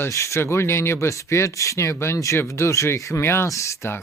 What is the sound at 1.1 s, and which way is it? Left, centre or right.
Speech, left.